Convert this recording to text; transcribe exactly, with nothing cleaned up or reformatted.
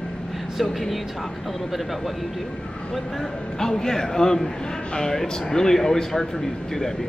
So can you talk a little bit about what you do with that? Oh yeah, um, uh, it's really always hard for me to do that.